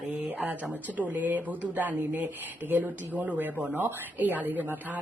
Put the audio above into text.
အဲဒါကြောင့်ချစ်တို့လည်းဘုသူဒ္ဓအနေနဲ့တကယ်လို့တီကွန်းလိုပဲပေါ့နော်အိပ်ရာလေးတွေမှာထား။